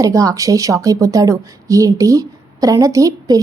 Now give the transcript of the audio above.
Akshay shock అయిపోతాడు. ఏంటి, ప్రణతి?